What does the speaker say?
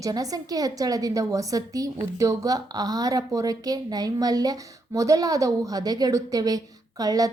ಜನಸಂಖ್ಯೆ ಹೆಚ್ಚಳದಿಂದ ವಸತಿ, ಉದ್ಯೋಗ, ಆಹಾರ ಪೂರೈಕೆ, ನೈರ್ಮಲ್ಯ ಮೊದಲಾದವು ಹದಗೆಡುತ್ತವೆ. ಕಳ್ಳ.